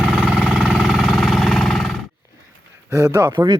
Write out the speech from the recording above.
Да, по